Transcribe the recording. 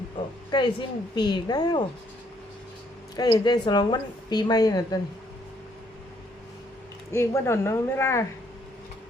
ใกล้สิ้นปีอีกแล้ว ใกล้ได้ฉลองวันปีใหม่แล้วตอนนี้ อีกบ่ดนเนาะเวลา